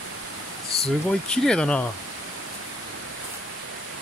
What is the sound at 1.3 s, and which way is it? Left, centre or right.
Speech, centre.